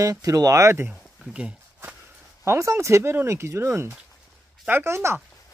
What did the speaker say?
들어와야 돼요. 그게 항상 재배론의 기준은 딸 거 있나?